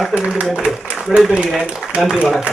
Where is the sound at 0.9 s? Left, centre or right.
Centre.